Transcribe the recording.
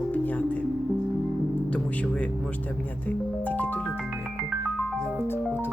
Обняти. Тому що ви можете обняти тільки ту людину, яку ви от.